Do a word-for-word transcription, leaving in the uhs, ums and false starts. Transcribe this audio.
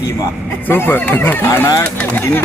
Super. ஆனால் இந்த.